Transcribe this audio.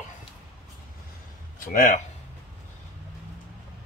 So now,